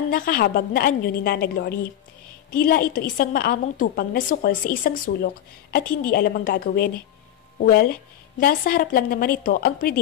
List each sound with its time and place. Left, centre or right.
0.1 s a woman's voice: left